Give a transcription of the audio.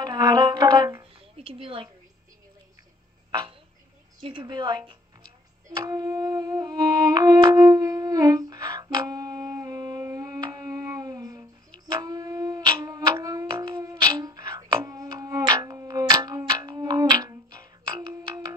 It could be like, you could be like.